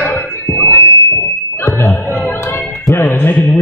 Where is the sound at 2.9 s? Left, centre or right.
Left.